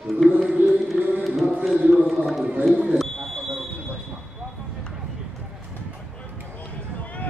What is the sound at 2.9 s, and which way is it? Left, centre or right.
Smoke detector, centre.